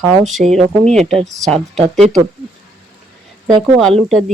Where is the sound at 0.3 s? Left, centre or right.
Centre.